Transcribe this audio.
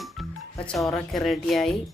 അപ്പോൾ ചോറൊക്കെ റെഡിയായി.